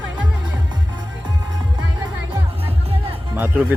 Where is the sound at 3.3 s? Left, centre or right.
Right.